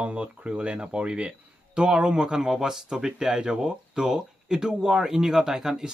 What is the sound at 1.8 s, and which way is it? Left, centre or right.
Speech, right.